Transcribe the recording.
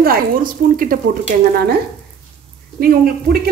ஒரு ஸ்பூன் கிட்ட போட்டிருக்கேங்க நான். நீங்கள் உங்களுக்கு பிடிக்கல.